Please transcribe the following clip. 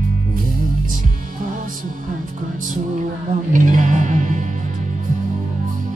Więc posłucham w końcu Money.